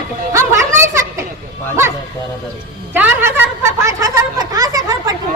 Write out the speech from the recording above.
हम भर नहीं सकते। बस 4000 रुपये, 5000 रुपये कहाँ से घर पट्टी?